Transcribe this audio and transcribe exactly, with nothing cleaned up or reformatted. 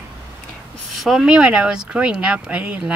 For me, when I was growing up, I really